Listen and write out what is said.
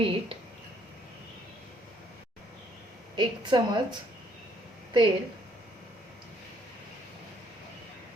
मीठ, 1 चमच तेल.